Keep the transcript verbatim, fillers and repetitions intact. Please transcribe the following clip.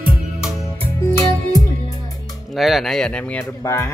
Đây là nãy giờ anh em nghe rumba.